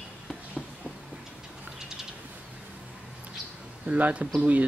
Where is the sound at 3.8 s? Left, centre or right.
Right.